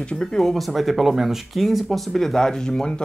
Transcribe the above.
BPO, você vai ter pelo menos 15 possibilidades de monitoramento.